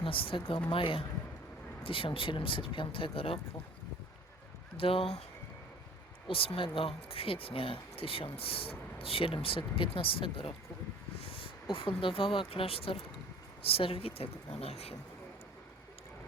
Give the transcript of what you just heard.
15 maja 1705 roku do 8 kwietnia 1715 roku ufundowała klasztor Serwitek w Monachium.